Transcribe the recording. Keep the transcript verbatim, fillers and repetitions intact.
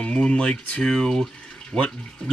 Moon Lake two, what,